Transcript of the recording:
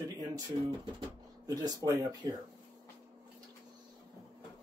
Into the display up here.